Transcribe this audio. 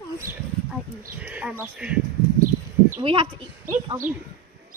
I eat. I must eat. We have to eat. Take a leaf.